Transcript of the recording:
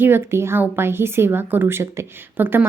ही व्यक्ती हा उपाय, ही सेवा करू शकते. फक्त.